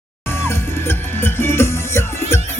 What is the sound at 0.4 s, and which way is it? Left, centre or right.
Music, left.